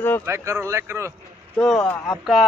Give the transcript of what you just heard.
Like करो, like करो। तो आपका।